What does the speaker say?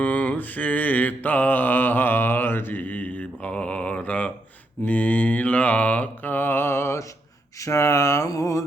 সে তাহারি ভরা নীল আকাশ শ্যাম।